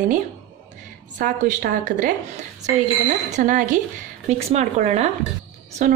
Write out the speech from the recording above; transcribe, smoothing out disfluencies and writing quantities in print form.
ಸಾಕು ಇಷ್ಟ ಹಾಕಿದ್ರೆ. ಸೊ ಈಗ ಇದನ್ನು ಚೆನ್ನಾಗಿ ಮಿಕ್ಸ್ ಮಾಡ್ಕೊಳ್ಳೋಣ. ಸೊ.